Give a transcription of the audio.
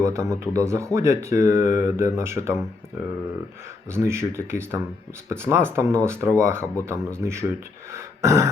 Там оттуда заходять, де наші там знищують якийсь там спецназ там на островах, або там знищують.